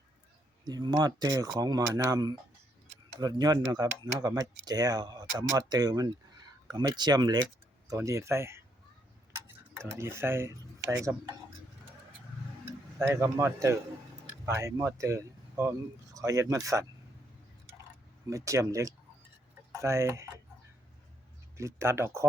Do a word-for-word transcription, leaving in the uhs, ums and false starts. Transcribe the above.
นี่มอเตอร์ของหม้อน้ำรถยนต์นะครับเราก็มาแกะเอาเอาแต่มอเตอร์มันก็มาเชื่อมเหล็กตัวนี้ใส่ ตัวนี้ใส่ใส่กับ ใส่กับมอเตอร์ปลายมอเตอร์เพราะเขาเฮ็ดมาสั้นมาเชื่อมเหล็กใส่หรือตัดเอาคอ